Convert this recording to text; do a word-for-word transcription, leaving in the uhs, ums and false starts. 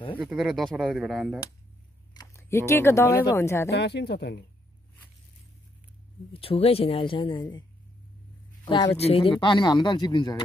यतातिर दसवटा जति भेटा अन्त। यो के को दबाई पो हुन्छ त? टाँसिन्छ त नि। छुकै छैन अहिलेसम्म अहिले। अब छुइदिउँ। पानीमा हाल्नु त चिप्लिन्छ।